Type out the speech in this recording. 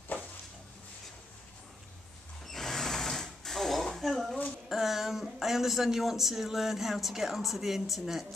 Hello. Hello. I understand you want to learn how to get onto the internet.